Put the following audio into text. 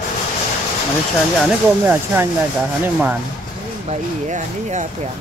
អានេះឆ្ងាញ់អានេះក៏មានឆ្ងាញ់ដែរតាអានេះម៉ាន នេះ3អានេះ5។